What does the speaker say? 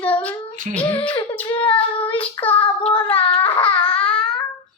আমি খাবো না।